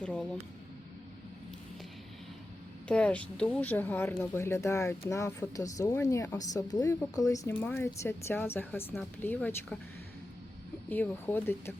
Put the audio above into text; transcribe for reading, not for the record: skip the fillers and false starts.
Ролу. Теж дуже гарно виглядають на фотозоні, особливо коли знімається ця захисна плівочка і виходить така.